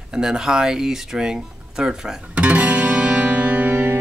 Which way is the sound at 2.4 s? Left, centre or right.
Right.